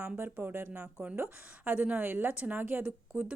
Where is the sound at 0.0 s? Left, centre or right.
Right.